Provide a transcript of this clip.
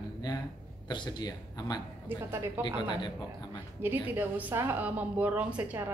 Tersedia, aman. Di Kota Depok Di Kota aman. Depok aman. ya. Jadi Tidak usah memborong secara